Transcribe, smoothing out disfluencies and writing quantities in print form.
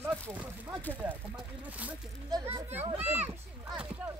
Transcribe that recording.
کمک کن، کمک کن.